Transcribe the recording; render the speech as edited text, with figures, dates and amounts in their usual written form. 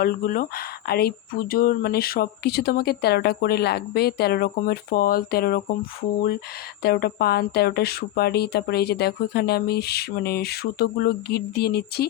ফলগুলো। আর এই পুজোর মানে সব কিছু তোমাকে 13টা করে লাগবে, 13 রকমের ফল, 13 রকম ফুল, 13টা পান, 13টা সুপারি। তারপরে এই যে দেখো এখানে আমি মানে সুতোগুলো গিঁট দিয়ে নিচ্ছি।